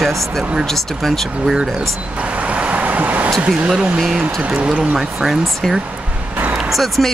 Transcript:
That we're just a bunch of weirdos. To belittle me and to belittle my friends here. So it's made